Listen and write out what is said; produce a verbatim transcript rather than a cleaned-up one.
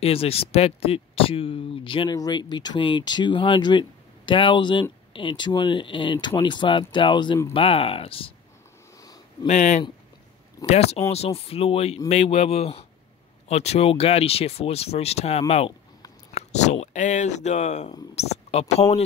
Is expected to generate between two hundred thousand and two hundred twenty-five thousand buys. Man, that's on some Floyd Mayweather or Arturo Gatti shit for his first time out. So as the opponent.